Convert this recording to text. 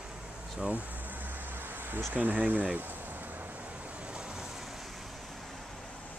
So, just kind of hanging out.